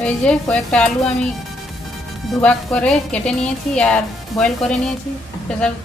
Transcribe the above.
এই যে কয়েকটা আলু আমি দুভাগ করে কেটে নিয়েছি আর বয়েল করে নিয়েছি প্রেসার।